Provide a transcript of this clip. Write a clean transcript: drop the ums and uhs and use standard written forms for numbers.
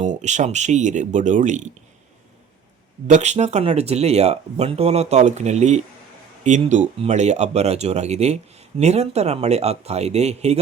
ಶಂಶೀರ್ ಬಡೋಳಿ. ದಕ್ಷಿಣ ಕನ್ನಡ ಜಿಲ್ಲೆಯ ಬಂಟ್ವಾಳ ತಾಲೂಕಿನಲ್ಲಿ ಇಂದು ಮಳೆಯ ಅಬ್ಬರ ಜೋರಾಗಿದೆ. ನಿರಂತರ ಮಳೆ ಆಗ್ತಾ ಇದೆ.